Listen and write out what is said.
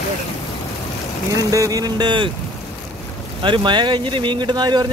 മീനുണ്ട്, മീനുണ്ട്. ആ ഒരു മഴ കഴിഞ്ഞിട്ട് മീൻ കിട്ടുന്ന ആര് പറഞ്ഞു.